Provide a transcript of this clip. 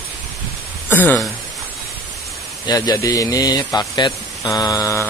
Ya, jadi ini paket.